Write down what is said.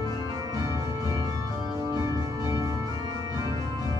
(no speech)